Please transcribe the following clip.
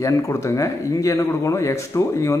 என் கொடுத்துங்க. இங்கே என்ன கொடுக்கணும்? X2, இங்கே வந்து.